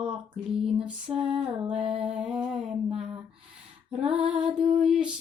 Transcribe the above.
Поклін вселенна, радуйся.